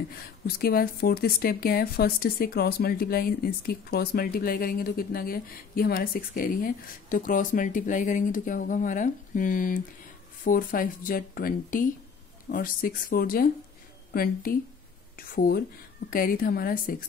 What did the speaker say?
उसके बाद fourth step क्या है, फर्स्ट से क्रॉस मल्टीप्लाई, इसकी क्रॉस मल्टीप्लाई करेंगे तो कितना गया, ये हमारा 6 कैरी है, तो क्रॉस मल्टीप्लाई करेंगे तो क्या होगा हमारा 4 5 जा 20 और 6 4 जा 24 और कैरी था हमारा 6।